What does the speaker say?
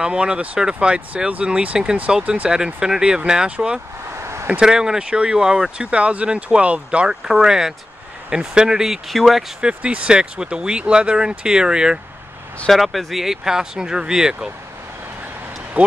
I'm one of the certified sales and leasing consultants at Infiniti of Nashua, and today I'm going to show you our 2012 Dark Courant Infiniti QX56 with the wheat leather interior set up as the 8-passenger vehicle. Go